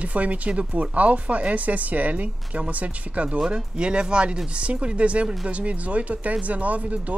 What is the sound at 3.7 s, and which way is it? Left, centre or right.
Speech, right.